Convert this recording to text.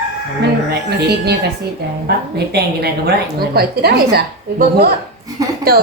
มันติดนิ้วกับซีใจ ปั๊บให้แต่งยังไงก็บ่ได้ ของข่อยคือได้ซะไปเบิ่งโลดเจ้า